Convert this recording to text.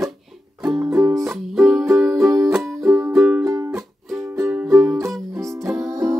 Close to you. Why do stars